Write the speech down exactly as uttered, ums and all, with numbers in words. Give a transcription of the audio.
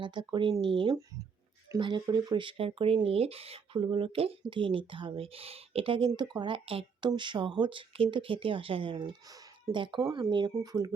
আলাদা করে নিয়ে ভালো করে পরিষ্কার করে নিয়ে ফুলগুলোকে ধুয়ে নিতে হবে। এটা কিন্তু করা একদম সহজ, কিন্তু খেতে অসাধারণ। দেখো, আমি এরকম ফুলগুলো।